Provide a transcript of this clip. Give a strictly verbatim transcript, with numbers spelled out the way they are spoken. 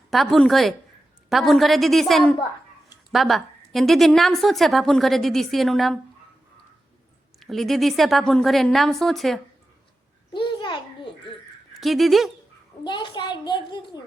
બાપુન ઘરે, બાપુન ઘરે દીદી છે ને? બાબા. એની દીદીનું નામ શું છે? બાપુન ઘરે દીદી છે એનું નામ? ઓલી દીદી છે બાપુન ઘરે, એનું નામ શું છે? કી દીદી?